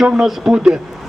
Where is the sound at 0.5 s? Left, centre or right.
Centre.